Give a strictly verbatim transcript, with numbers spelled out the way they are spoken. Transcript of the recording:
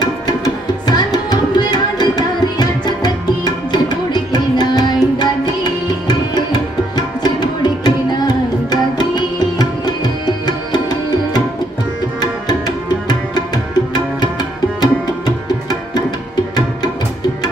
सानू अंबरां दे तारियां च तक्की, जे मुड़ के ना आई दादी, जे मुड़ के ना आई दादी।